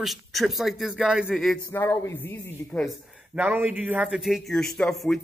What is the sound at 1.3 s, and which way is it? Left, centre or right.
Speech, centre.